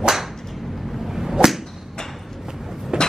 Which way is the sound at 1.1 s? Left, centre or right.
Centre.